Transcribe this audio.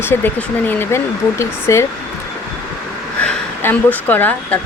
এসে দেখে শুনে নিয়ে নেবেন। বুটিক্সের অ্যাম্বুশ করা, তারপর।